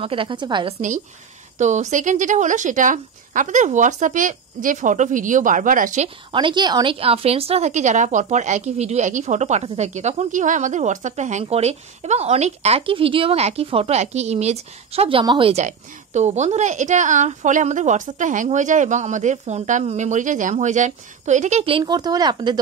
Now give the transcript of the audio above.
আমাকে দেখাচ্ছে ভাইরাস নেই। তো সেকেন্ড যেটা হলো সেটা আপনাদের হোয়াটসঅ্যাপে যে ফটো ভিডিও বারবার আসে, অনেকে অনেক ফ্রেন্ডসরা থাকে যারা পরপর একই ভিডিও একই ফটো পাঠাতে থাকে, তখন কি হয় আমাদের হোয়াটসঅ্যাপটা হ্যাং করে এবং অনেক একই ভিডিও এবং একই ফটো একই ইমেজ সব জমা হয়ে যায়। তো বন্ধুরা এটা ফলে আমাদের হোয়াটসঅ্যাপটা হ্যাং হয়ে যায় এবং আমাদের ফোনটা মেমোরিটা জ্যাম হয়ে যায়। তো এটাকে ক্লিন করতে হলে আপনাদের